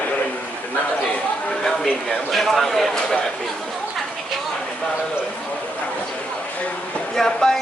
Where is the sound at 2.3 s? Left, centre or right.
Centre.